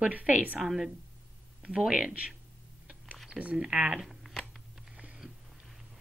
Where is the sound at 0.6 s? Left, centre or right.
Centre.